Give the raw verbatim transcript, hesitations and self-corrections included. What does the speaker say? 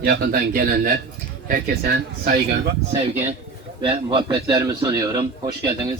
Yakından gelenler, herkese saygı, sevgi ve muhabbetlerimi sunuyorum. Hoş geldiniz.